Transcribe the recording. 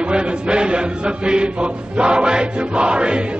With its millions of people, doorway to glory.